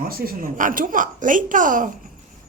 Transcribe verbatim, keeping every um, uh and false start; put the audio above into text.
ஆ, சும்மா லைட்டாக.